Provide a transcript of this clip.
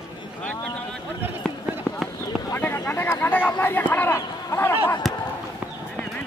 काटेगा काटेगा काटेगा अपना एरिया, खड़ा रहा खड़ा रहा।